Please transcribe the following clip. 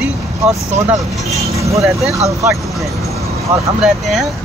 और सोनल वो रहते हैं अल्फा 2 में और हम रहते हैं।